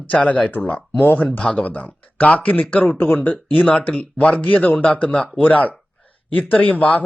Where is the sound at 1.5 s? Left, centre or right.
Left.